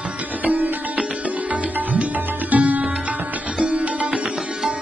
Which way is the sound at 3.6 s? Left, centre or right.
Right.